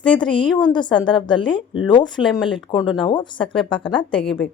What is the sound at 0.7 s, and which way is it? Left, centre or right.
Speech, centre.